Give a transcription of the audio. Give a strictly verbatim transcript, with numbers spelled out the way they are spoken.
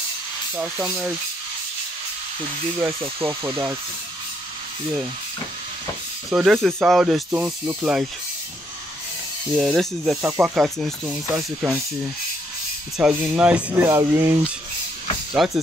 Customers should give us a call for that. Yeah. So this is how the stones look like. Yeah, this is the Tarkwa cutting stones. As you can see, it has been nicely arranged. That is.